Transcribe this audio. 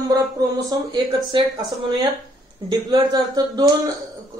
Number of chromosome एकच set असं म्हणूयात. डिप्लॉइडचा अर्थ दोन.